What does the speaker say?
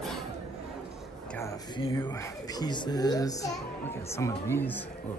Got a few pieces. Look at some of these little